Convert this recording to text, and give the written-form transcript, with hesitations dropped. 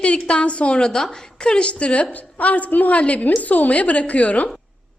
Ekledikten sonra da karıştırıp artık muhallebimi soğumaya bırakıyorum.